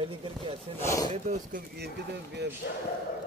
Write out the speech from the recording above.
निकल के ऐसे ना करे तो उसको इनके तो।